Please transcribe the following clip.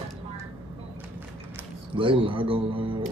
They not gonna learn.